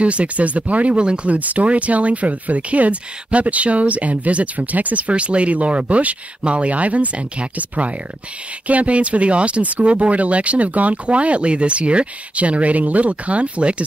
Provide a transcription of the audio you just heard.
Dusick says the party will include storytelling for the kids, puppet shows, and visits from Texas First Lady Laura Bush, Molly Ivins, and Cactus Pryor. Campaigns for the Austin School Board election have gone quietly this year, generating little conflict.